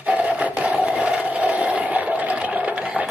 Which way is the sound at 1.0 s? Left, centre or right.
Right.